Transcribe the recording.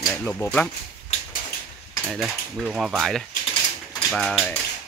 Đấy, lộp bộp lắm. Đây, đây, mưa hoa vải đây. Và.